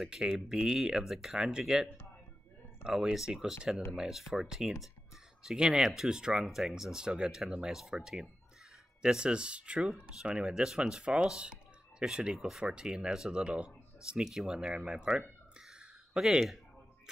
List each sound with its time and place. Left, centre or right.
0.0 s speech: centre